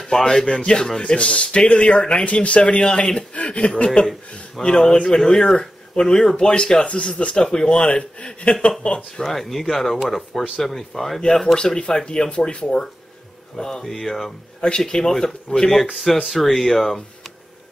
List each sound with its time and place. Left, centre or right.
0.0 s speech: centre
0.6 s speech: left
1.1 s speech: left
2.6 s speech: left
4.6 s speech: centre
4.9 s speech: left
9.2 s speech: centre
12.4 s speech: left
13.6 s speech: centre